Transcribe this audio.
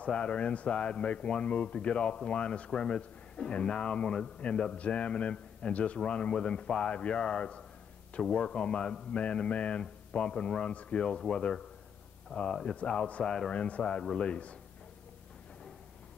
Outside or inside, make one move to get off the line of scrimmage, and now I'm going to end up jamming him and just running with him 5 yards to work on my man-to-man bump and run skills, whether it's outside or inside release.